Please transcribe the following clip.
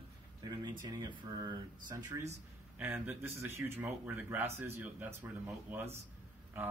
They've been maintaining it for centuries. And this is a huge moat where the grass is. That's where the moat was.